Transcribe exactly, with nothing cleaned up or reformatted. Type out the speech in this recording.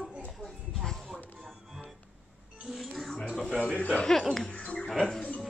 Mehet a felvétel? Mehet?